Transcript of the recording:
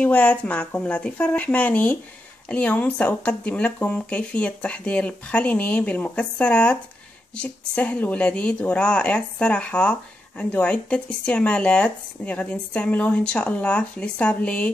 معكم لطيفة الرحماني. اليوم سأقدم لكم كيفية تحضير ال praliné بالمكسرات، جد سهل ولذيذ ورائع الصراحة، عنده عدة استعمالات اللي غادي نستعملوه إن شاء الله في les sablés.